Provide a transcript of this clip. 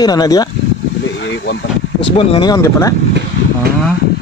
Na dia. Dili, iwan pa na. Usbon nga niyon gyud pa na. Ah.